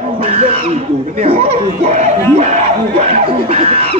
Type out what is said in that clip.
มีเรื่องอื่นอยู่นะเนี่ย